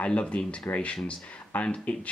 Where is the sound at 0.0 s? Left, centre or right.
Left.